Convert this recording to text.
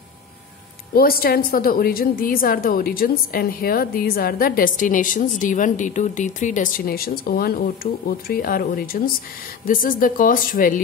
O stands for the origin. These are the origins, and here these are the destinations. D1, D2, D3 destinations. O1, O2, O3 are origins. This is the cost value.